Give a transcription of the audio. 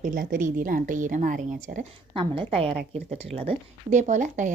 ഇല്ലാത്ത രീതിയിലാണ് കേട്ടോ ഈ ഒരു നാരങ്ങാച്ചാർ നമ്മൾ തയ്യാറാക്കി എടുത്തിട്ടുള്ളത്. ഇതേപോലെ.